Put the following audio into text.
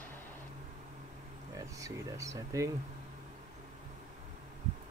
Let's see the setting.